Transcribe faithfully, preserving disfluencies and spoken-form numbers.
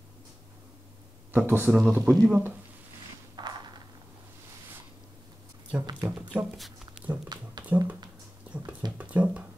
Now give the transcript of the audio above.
Tak to se jdem na to podívat. Ťap, ťap, ťap, ťap, ťap, ťap, ťap, ťap, ťap.